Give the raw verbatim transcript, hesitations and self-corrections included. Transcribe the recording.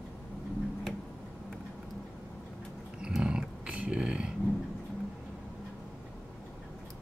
Okay.